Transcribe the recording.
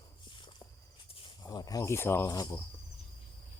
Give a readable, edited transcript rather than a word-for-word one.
หอดทางที่สองแล้วครับผม